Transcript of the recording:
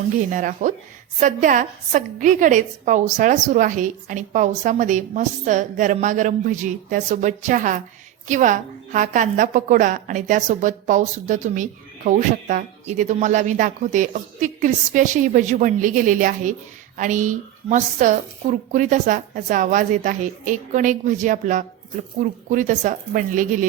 घेणार आहोत. सध्या सगळीकडेच पावसाळा सुरू आहे आणि पावसामध्ये मस्त गरमागरम भजी, त्यासोबत चहा किंवा हा कांदा पकोडा आणि त्यासोबत पावसुद्धा तुम्ही खाऊ शकता. इथे तुम्हाला मी दाखवते, अगदी क्रिस्पी अशी ही भजी बनली गेलेली आहे आणि मस्त कुरकुरीत असा याचा आवाज येत आहे. एकण एक भजी आपला कुरकुरीत असा बनले गेले.